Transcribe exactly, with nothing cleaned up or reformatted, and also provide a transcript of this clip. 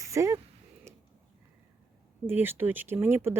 Це дві штучки. Мені подобається.